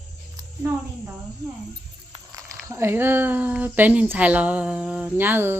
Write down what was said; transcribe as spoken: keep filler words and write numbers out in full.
Nó lên đó nha. Ấy bên hiện tại là nhà.